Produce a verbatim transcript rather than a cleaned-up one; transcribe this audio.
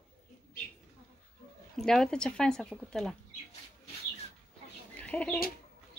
Dar uite ce fain s-a făcut ăla.